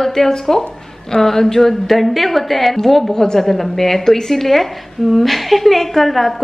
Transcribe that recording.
बोलते हैं उसको, जो डंडे होते हैं वो बहुत ज़्यादा लंबे हैं, तो इसीलिए मैंने कल रात को।